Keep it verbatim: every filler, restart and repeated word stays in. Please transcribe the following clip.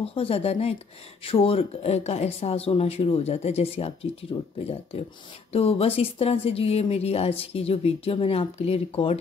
बहुत ज़्यादा ना एक शोर का एहसास होना शुरू हो जाता है जैसे आप जीटी रोड पे जाते हो। तो बस इस तरह से जो ये मेरी आज की जो वीडियो मैंने आपके लिए रिकॉर्ड।